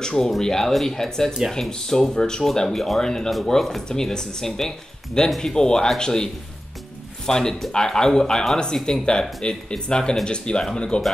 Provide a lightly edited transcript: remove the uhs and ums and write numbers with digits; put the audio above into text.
Virtual reality headsets became so virtual that we are in another world, because to me this is the same thing, then people will actually find it. I honestly think that it's not going to just be like, I'm going to go back.